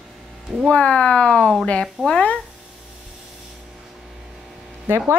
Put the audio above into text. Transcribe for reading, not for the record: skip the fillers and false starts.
Wow, đẹp quá. Đẹp quá.